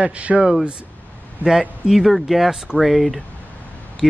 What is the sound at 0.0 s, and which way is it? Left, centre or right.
Speech, right.